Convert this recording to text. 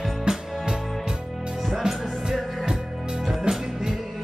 За радость тех далеких дней.